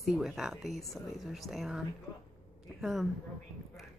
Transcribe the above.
See without these, so these are staying on.